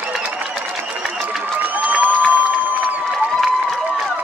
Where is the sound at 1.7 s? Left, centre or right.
Right.